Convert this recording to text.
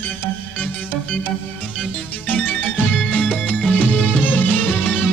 (no speech)